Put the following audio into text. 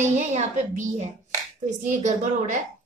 नहीं है, यहाँ पे बी है, तो इसलिए गड़बड़ हो रहा है।